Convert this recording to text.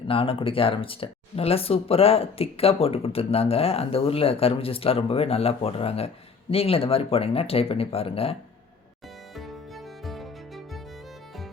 நானும் குடிக்க ஆரம்பிச்சிட்டேன். நல்லா சூப்பராக திக்காக போட்டு கொடுத்துருந்தாங்க. அந்த ஊரில் கரும்பு ஜூஸ்லாம் ரொம்பவே நல்லா போடுறாங்க. நீங்களும் இந்த மாதிரி போனீங்கன்னா ட்ரை பண்ணி பாருங்கள்.